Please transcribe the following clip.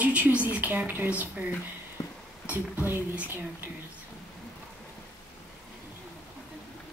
You choose these characters to play these characters?